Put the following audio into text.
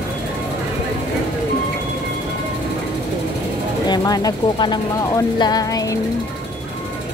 Ayan, mga nagkuka ng mga online.